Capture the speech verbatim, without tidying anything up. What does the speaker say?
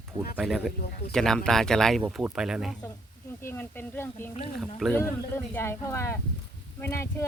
พูดไปแล้วก็จะน้ำตาจะไหลบอกพูดไปแล้วเนี่ย จริงๆมันเป็นเรื่องจริง ครับปลื้ม ปลื้มปลื้มใจ เพราะว่า ไม่น่าเชื่อ